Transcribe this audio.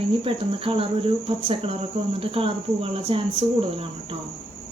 പെട്ടെന്ന് കളർ ഒരു പച്ച കളറൊക്കെ വന്നിട്ട് കളർ പോകാനുള്ള ചാൻസ് കൂടുതലാണ് കേട്ടോ.